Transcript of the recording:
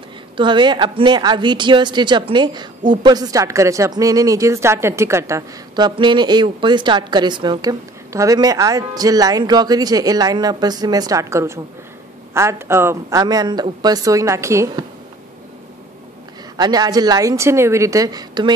તો હવે આપણે આ વીટીઓ સ્ટીચ આપણે ઉપરથી સ્ટાર્ટ કરે છે, આપણે એને નીચેથી સ્ટાર્ટ નથી કરતા. તો આપણે એને એ ઉપરથી સ્ટાર્ટ કરીશ મેં, ઓકે. તો હવે મેં આ જે લાઇન ડ્રો કરી છે એ લાઇનના ઉપરથી મેં સ્ટાર્ટ કરું છું. આ મેં ઉપર સોય નાખી અને આ જે લાઇન છે ને એવી રીતે તો મેં.